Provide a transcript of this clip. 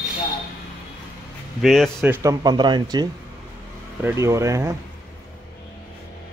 Base system 15 इंची ready हो रहे हैं।